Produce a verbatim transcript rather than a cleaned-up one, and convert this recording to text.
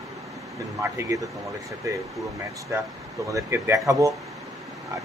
দেন মাঠে গিয়ে তো তোমাদের সাথে পুরো ম্যাচটা তোমাদেরকে দেখাবো। আর।